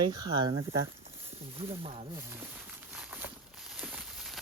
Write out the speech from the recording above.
ไม่ขาดแล้วนะพี่ตั๊ก ผมที่เรามาด้วยเหรอ